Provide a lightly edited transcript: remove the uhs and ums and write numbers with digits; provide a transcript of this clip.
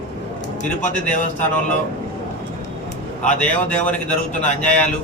తిరుపతి దేవస్థానంలో ఆ దేవదేవునికి జరుగుతున్న అన్యాయాలు.